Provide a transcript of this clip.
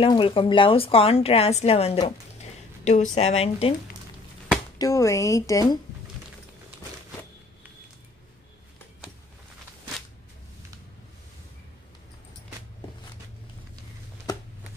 உங்களுக்கு ப்ளவுஸ் கான்ட்ராஸ்டில் வந்துடும். 217, 218.